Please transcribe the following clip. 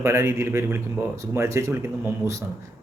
പല രീതിയിൽ പേര് വിളിക്കുമ്പോൾ സുകുമാരി ചേച്ചി വിളിക്കുന്നത് മമ്മൂസ് എന്നാണ്.